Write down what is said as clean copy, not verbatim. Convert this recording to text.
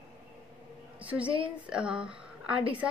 Suzerains are